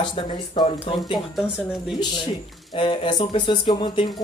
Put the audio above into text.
Da minha história. Então a importância, né, deles, Ixi, né? São pessoas que eu mantenho.